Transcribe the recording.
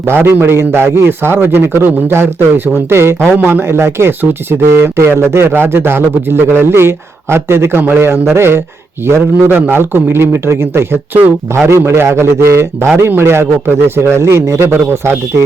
ಭಾರಿ ಮಳೆಯಿಂದಾಗಿ ಸಾರ್ವಜನಿಕರು ಮುಂಜಾಗ್ರತೆ ವಹಿಸುವಂತೆ ಹವಾಮಾನ ಇಲಾಖೆ ಸೂಚಿಸಿದೆ. ಅಷ್ಟೇ ಅಲ್ಲದೆ ರಾಜ್ಯದ ಹಲವು ಜಿಲ್ಲೆಗಳಲ್ಲಿ ಅತ್ಯಧಿಕ ಮಳೆ ಅಂದರೆ 204 ಮಿಲಿಮೀಟರ್ಗಿಂತ ಹೆಚ್ಚು ಭಾರಿ ಮಳೆ ಆಗಲಿದೆ. ಭಾರಿ ಮಳೆಯಾಗುವ ಪ್ರದೇಶಗಳಲ್ಲಿ ನೆರೆ ಬರುವ ಸಾಧ್ಯತೆ.